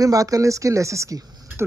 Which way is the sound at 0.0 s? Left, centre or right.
Right.